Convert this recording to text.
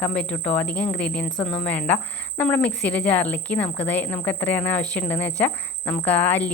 പറ്റും കേട്ടോ. അധികം ഇൻഗ്രീഡിയൻസ് ഒന്നും വേണ്ട. നമ്മുടെ മിക്സിയുടെ ജാറിലേക്ക് നമുക്ക് എത്രയാണ് ആവശ്യമുണ്ടെന്ന് വെച്ചാൽ നമുക്ക് ആ അല്ലി.